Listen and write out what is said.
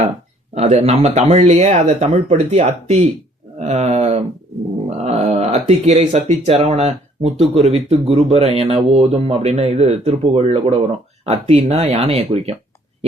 அது நம்ம தமிழ்லயே அதை தமிழ்படுத்தி அத்திக்கீரை சத்தி சரவண முத்துக்குரு வித்து குருபர என ஓதும் அப்படின்னு இது திருப்புகழ்ல கூட வரும். அத்தின்னா யானையை குறிக்கும்.